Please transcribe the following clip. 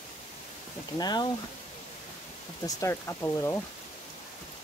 Like now, I have to start up a little.